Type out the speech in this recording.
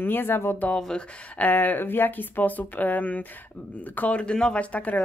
Niezawodowych, w jaki sposób koordynować tak